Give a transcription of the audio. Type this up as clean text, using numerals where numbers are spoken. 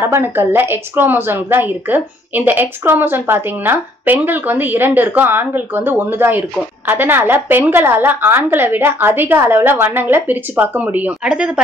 மரபணுக்கள்ல X குரோமோசோனுக்கு தான் இருக்கு. இந்த எக்ஸ் குரோமோசோம் பாத்தீங்கன்னா பெண்களுக்கு வந்து 2 இருக்கும், ஆண்களுக்கு வந்து 1 தான் இருக்கும். அதனால பெண்களால ஆண்களை விட அதிக அளவுல வண்ணங்களை பிரிச்சு பார்க்க முடியும். அடுத்தது.